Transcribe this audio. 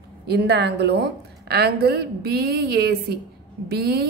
இந்த ஆங்கிளும் angle BAC.